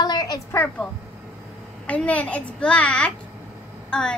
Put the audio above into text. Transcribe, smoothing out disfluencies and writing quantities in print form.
Color is purple. And then it's black.